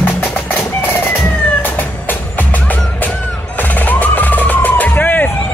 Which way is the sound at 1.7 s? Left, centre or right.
Left.